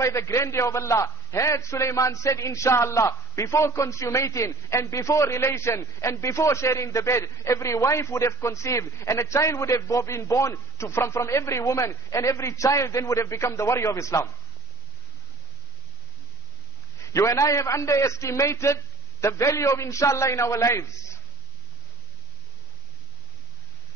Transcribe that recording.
By the grandeur of Allah, had Sulaiman said inshallah before consummating and before relation and before sharing the bed, every wife would have conceived and a child would have been born from every woman, and every child then would have become the warrior of Islam. You and I have underestimated the value of inshallah in our lives.